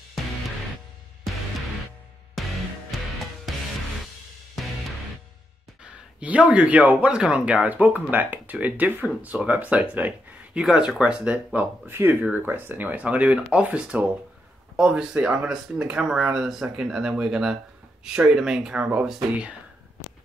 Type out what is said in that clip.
Yo, yo, yo, what is going on, guys? Welcome back to a different sort of episode today. You guys requested it. Well, a few of you requested it anyway, so I'm going to do an office tour. Obviously, I'm going to spin the camera around in a second, and then we're going to show you the main camera, but obviously,